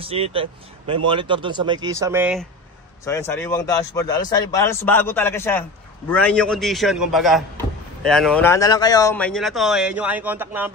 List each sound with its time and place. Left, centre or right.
0.0 s speech: centre
3.1 s a man's voice: centre